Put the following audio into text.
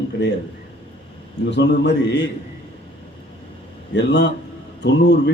கிடையாது. நீங்கள் சொன்னது மாதிரி எல்லாம் 90.